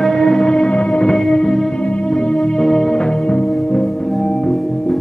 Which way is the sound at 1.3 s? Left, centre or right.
Centre.